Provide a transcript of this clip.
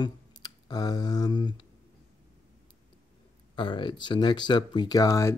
Alright, so next up we got